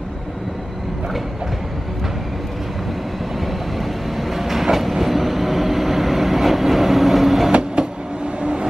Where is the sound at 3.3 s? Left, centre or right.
Centre.